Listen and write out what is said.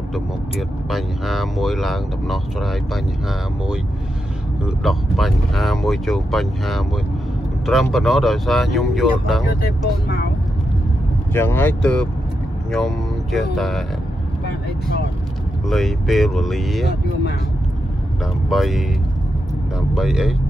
ទៅមុខទៀតបញ្ហាមួយឡើងដំណោះស្រាយបញ្ហាមួយគឺដោះបញ្ហាមួយចូលបញ្ហាមួយមិនត្រឹមប៉ុណ្ណោះដោយសារខ្ញុំយល់ដឹង យកទេពូនមក ចឹងហើយទើបខ្ញុំចេះតែ បានអីថត លៃពេលវេលា យកមក ដើម្បីអី។